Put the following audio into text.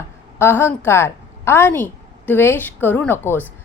अहंकार आणि द्वेष करू नकोस.